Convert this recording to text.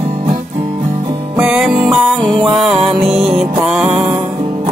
Memang wanita.